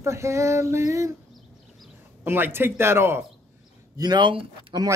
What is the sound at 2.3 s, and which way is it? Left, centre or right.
Speech, right.